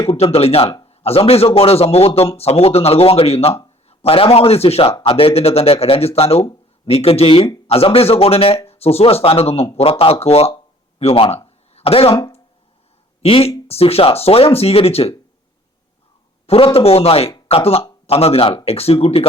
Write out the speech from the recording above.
കുറ്റം തെളിഞ്ഞാൽ assemblies of God സമൂഹത്തിന് നൽകുവാൻ കഴിയുന്ന പരമാവധി ശിക്ഷ അദ്ദേഹത്തിന്റെ തന്റെ ഖജാൻജി സ്ഥാനവും നീക്കം ചെയ്യുകയും അസംബ്ലീസ് ഓഫ് ഗോഡിനെ ശുശ്രൂഷ സ്ഥാനത്തു നിന്നും പുറത്താക്കുകയുമാണ്. അദ്ദേഹം ഈ ശിക്ഷ സ്വയം സ്വീകരിച്ച് പുറത്തു പോകുന്നതായി കത്ത് തന്നതിനാൽ എക്സിക്യൂട്ടീവ്.